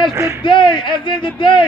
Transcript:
As in the day.